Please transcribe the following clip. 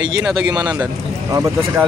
Izin atau gimana, Dan? Betul sekali.